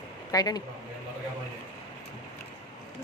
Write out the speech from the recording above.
Titanic.